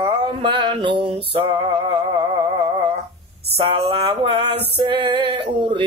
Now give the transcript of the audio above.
Manungsa salawase urip.